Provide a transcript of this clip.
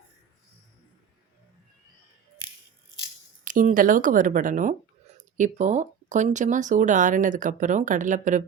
இந்த அளவுக்கு வறுபடணும். இப்போது கொஞ்சமாக சூடு ஆறுனதுக்கப்புறம் கடலைப்பருப்பு.